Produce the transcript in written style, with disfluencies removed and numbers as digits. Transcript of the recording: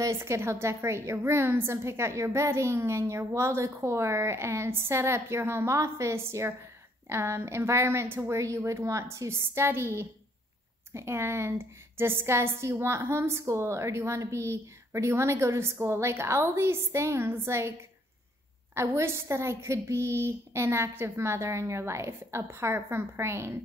Guys could help decorate your rooms and pick out your bedding and your wall decor and set up your home office, your environment to where you would want to study and discuss, do you want homeschool or do you want to be, or do you want to go to school? Like all these things, like I wish that I could be an active mother in your life apart from praying.